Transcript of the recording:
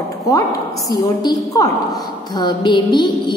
Cot, COT, cot. The baby.